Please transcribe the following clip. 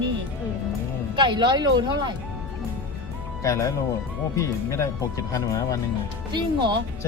นี่ ไก่100 โลเท่าไหร่ ไก่100 โลโอ้พี่ไม่ได้6-7 พันอยู่นะวันหนึ่งอะ จริงเหรอ?